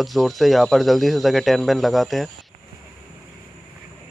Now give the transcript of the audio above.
जोर से। यहाँ पर जल्दी से जाके टेंट वेंट लगाते हैं।